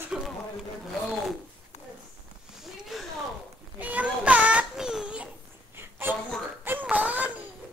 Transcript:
No. Yes. What do you mean no? I'm mommy. John Porter. I'm mommy.